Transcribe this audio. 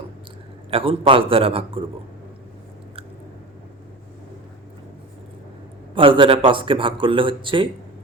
এখন 5 দ্বারা ভাগ করব। 5 দ্বারা 5কে ভাগ করলে হচ্ছে